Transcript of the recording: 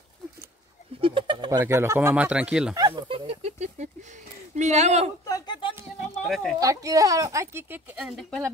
Para que los coma más tranquilo. Mira, vos. Aquí dejaron, aquí que después la